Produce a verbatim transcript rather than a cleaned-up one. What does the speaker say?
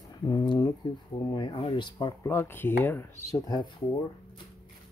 I'm looking for my other spark plug here. Should have four.